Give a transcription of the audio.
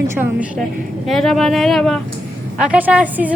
Çalmışlar. Merhaba merhaba. Arkadaşlar, sizi